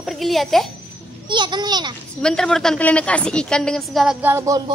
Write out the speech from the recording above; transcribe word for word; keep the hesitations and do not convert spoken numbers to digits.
Pergi lihat ya. Iya, Tante Lena. Sebentar baru Tante Lena kasih ikan dengan segala-gala bawaan.